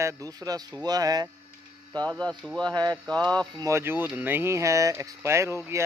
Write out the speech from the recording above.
दूसरा सुआ है, ताज़ा सुआ है, काफ मौजूद नहीं है, एक्सपायर हो गया।